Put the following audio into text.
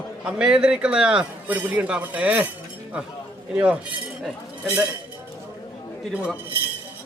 അമ്മേതിരിക്കുന്ന ഒരു പുലി ഉണ്ടാവട്ടെ. ഇനിയോ എന്റെ തിരുമുഖം.